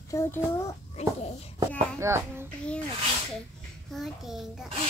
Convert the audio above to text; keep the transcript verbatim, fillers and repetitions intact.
Cô chú, anh chị. Rồi. Đăng ký và chia sẻ. Hết tiền.